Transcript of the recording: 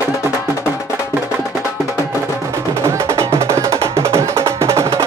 (no speech)